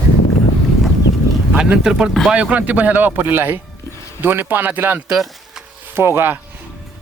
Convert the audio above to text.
आणि नंतर परत बायोक्रांती पण ह्याला वापरलेला आहे. दोन्ही पानातील अंतर, पोगा.